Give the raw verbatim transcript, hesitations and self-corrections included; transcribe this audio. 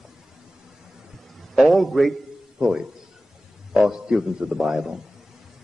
All great poets are students of the Bible.